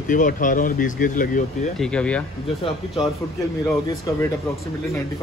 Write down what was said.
वो 18 और 20 गेज लगी होती है। ठीक है भैया। जैसे आपकी 4 फुट की अलमीरा होगी, इसका वेट अप्रोक्सीमेटली 95।